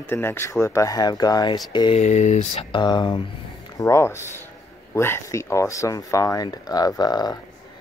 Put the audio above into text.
The next clip I have, guys, is Ross with the awesome find of